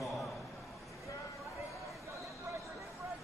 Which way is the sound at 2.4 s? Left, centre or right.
Right.